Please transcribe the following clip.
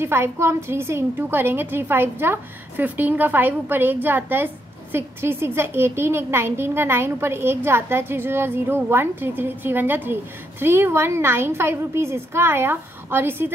5 को हम 3 से इंटू करेंगे, 3 5 जा 15 का 5 ऊपर 1 जाता है, 6 3 6 जा 18, 1 19 का 9 ऊपर 1 जाता है, 3 0 जा 0 1 3 3 3 1 जा 3, 3195 रुपीज़ इसका आया। और इसी